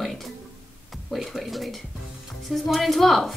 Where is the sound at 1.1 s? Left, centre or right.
Centre.